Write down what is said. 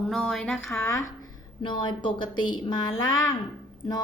นอยนะคะ นอยปกติมาล่าง